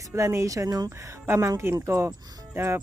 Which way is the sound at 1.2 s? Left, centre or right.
Right.